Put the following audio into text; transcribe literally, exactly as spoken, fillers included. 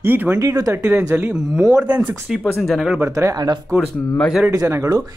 ಈ twenty two thirty ರೇಂಜಲ್ಲಿ more than sixty percent ಜನಗಳು ಬರ್ತಾರೆ. And of course majority ಜನಗಳು.